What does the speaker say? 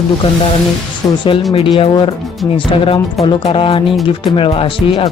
दुकानदारांनी सोशल मीडियावर Instagram follow करा आणि गिफ्ट मिळवा अशी.